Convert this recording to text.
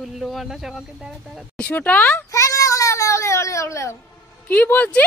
উল্লু বানাস আমাকে, দাঁড়া দাঁড়া। সেটা কি বলছিস?